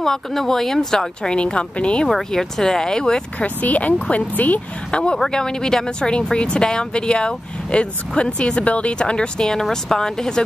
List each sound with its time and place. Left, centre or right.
0.0 s speech: centre
2.0 s speech: centre
3.4 s speech: left
4.9 s speech: centre